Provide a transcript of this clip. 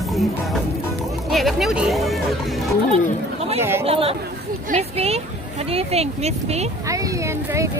Yeah, with Nudie. Yeah. Miss B, what do you think, Miss B? I really enjoyed it.